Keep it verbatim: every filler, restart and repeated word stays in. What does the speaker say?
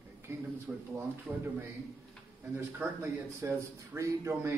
Okay, kingdoms would belong to a domain, and there's currently, it says, three domains.